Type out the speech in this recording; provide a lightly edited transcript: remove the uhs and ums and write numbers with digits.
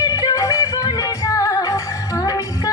তুমি বলে দাও আমি।